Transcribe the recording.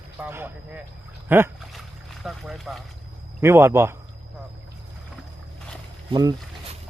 ปลาบอดแท้ ฮะ ๆตักไว้ปลา มีวอร์ดบ่ ครับ มัน